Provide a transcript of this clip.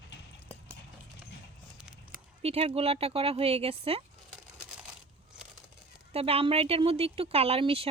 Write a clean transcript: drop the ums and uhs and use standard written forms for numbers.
পিঠার গোলাটা করা হয়ে গেছে। তবে আমরা এটার মধ্যে একটু কালার।